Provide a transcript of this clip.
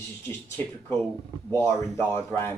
This is just typical wiring diagram.